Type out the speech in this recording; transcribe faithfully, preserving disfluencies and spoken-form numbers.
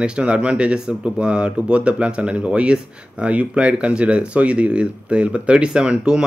Next வந்து advantages to to both the plants and animals. Why is euploid consider? So இது இப்போ thirty seven two.